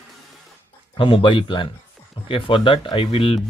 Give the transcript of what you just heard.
a mobile plan. Okay, for that I will